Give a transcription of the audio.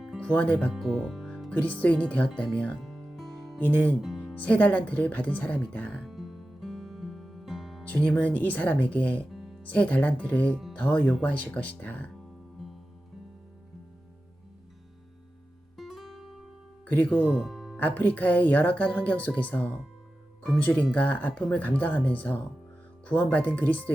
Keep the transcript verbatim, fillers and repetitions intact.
구원을 받고 그리스도인이 되었다면 이는 세 달란트를 받은 사람이다. 주님은 이 사람에게 세 달란트를 더 요구하실 것이다. 그리고 아프리카의 열악한 환경 속에서 굶주림과 아픔을 감당하면서 구원받은 그리스도.